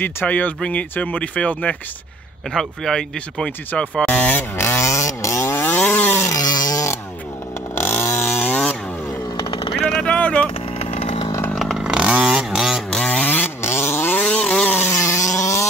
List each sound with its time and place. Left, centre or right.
0.0 s speech: left
2.5 s speech: centre; by 4.5 s left
4.6 s chainsaw: left
5.8 s chainsaw: left
6.3 s a sound: left
7.7 s chainsaw: left
9.8 s vehicle: centre
11.5 s vehicle: centre
11.8 s vehicle: centre
12.9 s a sound: centre
13.6 s vehicle: left
14.2 s vehicle: centre
14.9 s a sound: left